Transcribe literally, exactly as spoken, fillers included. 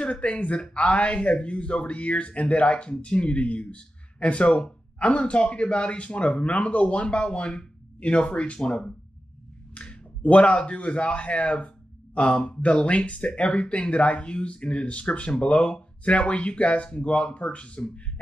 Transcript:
Are the things that I have used over the years and that I continue to use. And so I'm gonna talk to you about each one of them, and I'm gonna go one by one, you know, for each one of them. What I'll do is I'll have um, the links to everything that I use in the description below, so that way you guys can go out and purchase them.